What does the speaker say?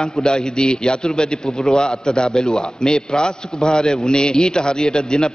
කුඩාහිදී යතුරුපැදි පුපුරවා අත්හදා බැලුවා. මේ ප්‍රාස්තුක භාරය වුණේ ඊට හරියට දින